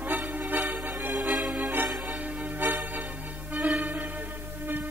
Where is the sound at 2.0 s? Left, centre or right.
Right.